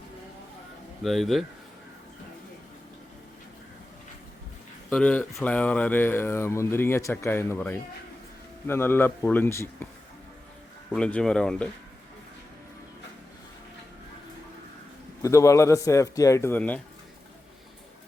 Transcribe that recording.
അതായത് ഒരു ഫ്ലേവർ, ഒരു മുന്തിരിങ്ങ ചക്ക എന്ന് പറയും. പിന്നെ നല്ല പുളിഞ്ചി മരമുണ്ട്. ഇത് വളരെ സേഫ്റ്റി ആയിട്ട് തന്നെ.